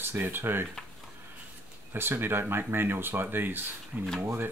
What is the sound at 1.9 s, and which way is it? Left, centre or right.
Speech, right.